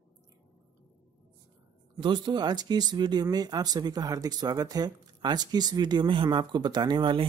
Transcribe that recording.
दोस्तों, आज की इस वीडियो में आप सभी का हार्दिक स्वागत है। आज की इस वीडियो में हम आपको बताने वाले